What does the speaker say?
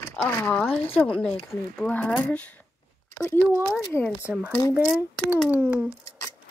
Aw, don't make me blush. But you are handsome, Honey Bear.